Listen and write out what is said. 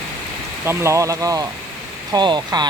ซ่อมล้อแล้วก็ ท่อขาด